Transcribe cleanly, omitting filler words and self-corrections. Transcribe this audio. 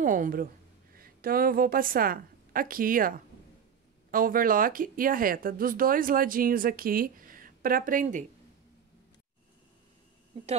Ombro. Então, eu vou passar aqui, ó, a overlock e a reta dos dois ladinhos aqui pra prender. Então,